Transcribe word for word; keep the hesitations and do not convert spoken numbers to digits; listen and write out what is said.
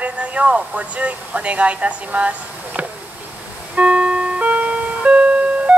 れぬようご注意お願いいたします。